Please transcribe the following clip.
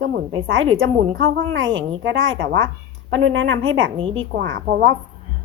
ก็หมุนไปซ้ายหรือจะหมุนเข้าข้างในอย่างนี้ก็ได้ แต่ว่าป้านุชแนะนำให้แบบนี้ดีกว่า เพราะว่า